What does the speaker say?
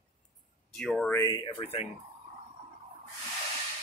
Deore, everything.